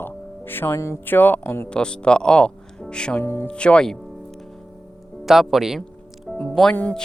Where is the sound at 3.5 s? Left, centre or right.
Centre.